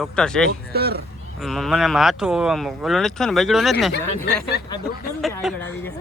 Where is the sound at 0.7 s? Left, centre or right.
Right.